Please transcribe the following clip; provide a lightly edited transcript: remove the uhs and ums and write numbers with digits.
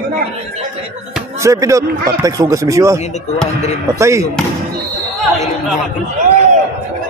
Sir Pidot, patay sugas sa bisyo ah. Patay.